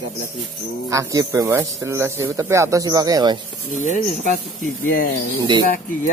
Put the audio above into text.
13.000. Akib ya, Mas, 13.000, tapi atas sih pakai, Mas. Iya, suka dia. Ndi?